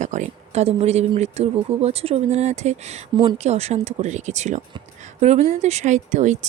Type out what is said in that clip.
করেন। কাদম্বরী দেবীর মৃত্যুর বহু বছর রবীন্দ্রনাথের মনকে অশান্ত করে রেখেছিল। রবীন্দ্রনাথের সাহিত্যে ওই।